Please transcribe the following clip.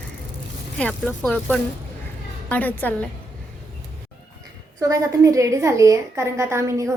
हे आपलं फळ पण वाढत चाललं आहे. सो गाईज, आता मी रेडी झाली आहे, कारण का आता आम्ही निघू.